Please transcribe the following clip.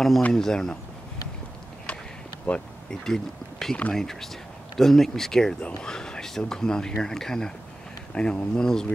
Bottom line is, I don't know. But it did pique my interest. Doesn't make me scared though. I still come out here. I know I'm one of those weird.